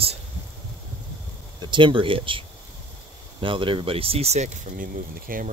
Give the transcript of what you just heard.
The Timberhitch. Now that everybody's seasick from me moving the camera.